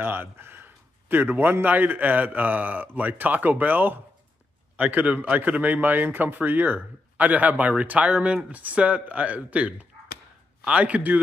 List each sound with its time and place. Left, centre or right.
0.0 s a man's voice: right